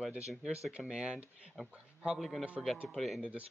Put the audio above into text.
Edition. Here's the command. I'm probably going to forget to put it in the description.